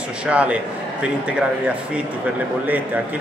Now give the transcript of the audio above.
Sociale per integrare gli affitti, per le bollette, anche il